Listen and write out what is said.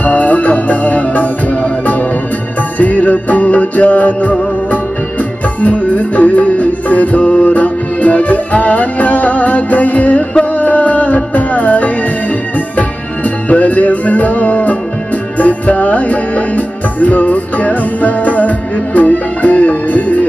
Amagalo sir pujano mudse dora nag anya gaye batai balem lo litai lo kyamna.